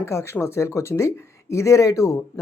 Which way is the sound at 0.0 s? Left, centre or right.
Left.